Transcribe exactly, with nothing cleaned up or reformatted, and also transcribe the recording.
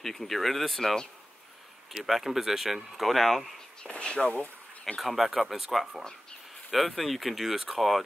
You can get rid of the snow, get back in position, go down, shovel, and come back up in squat form. The other thing you can do is called